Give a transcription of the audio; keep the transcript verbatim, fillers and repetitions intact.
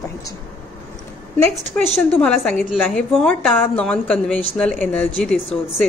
पाहिजे. Next question तुम्हाला सांगितलेलं आहे, What are non conventional energy resources?